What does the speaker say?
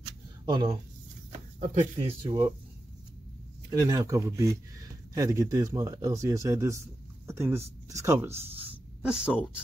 Oh no, I picked these two up. I didn't have cover B. Had to get this. My LCS had this. I think this cover's that's so.